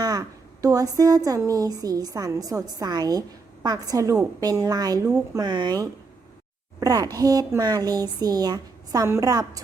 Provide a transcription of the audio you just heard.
ตัวเสื้อจะมีสีสันสดใส ปักฉลุเป็นลายลูกไม้ ประเทศมาเลเซียสำหรับ